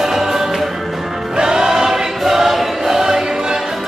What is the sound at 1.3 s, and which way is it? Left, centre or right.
Choir, right.